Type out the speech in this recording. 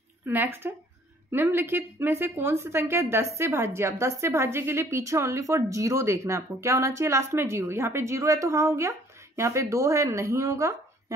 Next, निम्नलिखित में से कौन सी संख्या 10 से भाज्य? अब 10 से भाज्य के लिए पीछे ओनली फॉर 0 देखना है आपको, क्या होना चाहिए लास्ट में 0। यहाँ पे 0 है तो हाँ हो गया, यहाँ पे 2 है नहीं होगा,